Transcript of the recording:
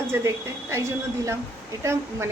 লাগছে দেখতে, তাই জন্য দিলাম। এটা মানে।